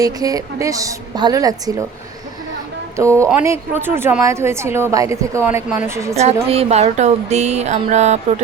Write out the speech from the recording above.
দেখে বেশ ভালো লাগছিল। তো অনেক প্রচুর জমায়েত হয়েছিল, বাইরে থেকেও অনেক মানুষ এসেছিল। রাত্রি 12টা অবধি আমরা।